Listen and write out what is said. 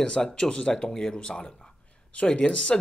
山就是在东耶路撒冷啊，所以连圣。